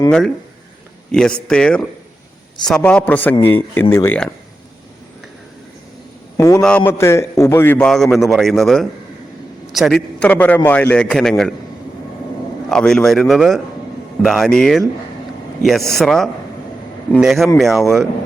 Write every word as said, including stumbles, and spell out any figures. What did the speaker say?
എസ്തേർ, സഭാപ്രസംഗി എന്നിവയാണ്. മൂന്നാമത്തെ ഉപവിഭാഗം എന്ന് പറയുന്നത് ചരിത്രപരമായ ലേഖനങ്ങൾ. അവയിൽ വരുന്നത് ദാനിയേൽ, എസ്ര, നെഹമ്യാവ്.